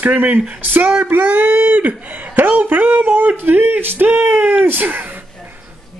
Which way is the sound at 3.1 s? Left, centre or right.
Right.